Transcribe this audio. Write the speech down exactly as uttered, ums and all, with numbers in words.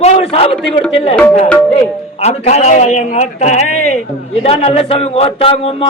ஒரு சாபத்தை கொடுத்தில்ல. டேய், அக்கா எங்க அத்தா. இதான் நல்ல சாமி. ஓத்தாங்க அம்மா.